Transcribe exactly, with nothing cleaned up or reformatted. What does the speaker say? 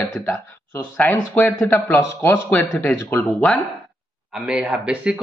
Theta. So sine square theta plus cos square theta is equal to one. ଆମେ ଏହା basic.